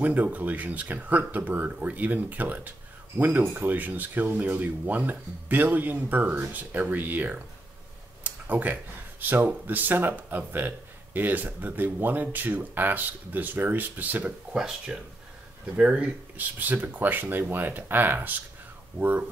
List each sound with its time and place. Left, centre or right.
0.0 s speech: right
8.2 s a sound: right
9.2 s speech: right
14.5 s speech: centre